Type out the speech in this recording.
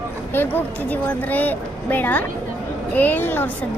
ಎಲ್ಲಿಗೆ ಹೋಗ್ತಿದ್ದೀವಿ ಅಂದರೆ ಬೇಡ, ಹೇಳಿ ನೋಡ್ಸೋದು.